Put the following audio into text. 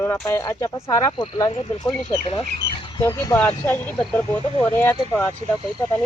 ہن اج آپاں سارا پٹ لاں گے، بالکل نہیں چھڈنا، کیونکہ بارش آ جیہڑی، بدل بہت ہو رہے آ تے بارش دا کوئی پتہ نہیں۔